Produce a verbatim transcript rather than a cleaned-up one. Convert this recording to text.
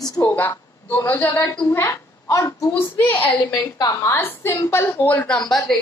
होगा, दोनों जगह टू है, और दूसरे एलिमेंट का mass simple whole number.